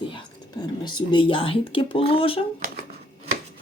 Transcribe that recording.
Так, тепер ми сюди ягідки положимо.